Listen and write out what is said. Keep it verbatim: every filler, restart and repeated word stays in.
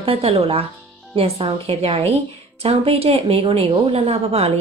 ပတ်သက်လို့လား။မျက်စောင်းခဲပြတယ်။ကြောင်ပိတ်တဲ့မေးခွန်းတွေကိုလှလှပပလေး။